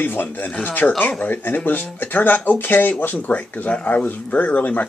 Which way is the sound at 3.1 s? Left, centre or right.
Left.